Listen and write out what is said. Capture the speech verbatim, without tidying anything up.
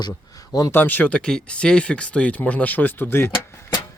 Вон там ще отакий сейфік стоїть, можна щось туди.